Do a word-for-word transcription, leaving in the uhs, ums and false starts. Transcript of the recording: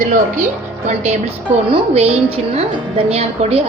ఇందులోకి one table spoon వేయించిన ధనియాల పొడి.